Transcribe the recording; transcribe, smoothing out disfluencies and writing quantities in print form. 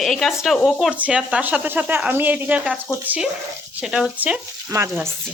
এই কাজটা ও করছে, আর তার সাথে সাথে আমি এইদিকের কাজ করছি, সেটা হচ্ছে মাছ ভাজছি।